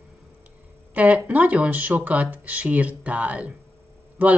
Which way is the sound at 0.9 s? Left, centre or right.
Centre.